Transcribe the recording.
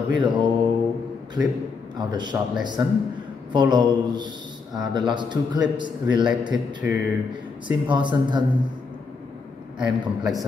Video clip of the short lesson follows the last two clips related to simple sentence and complex.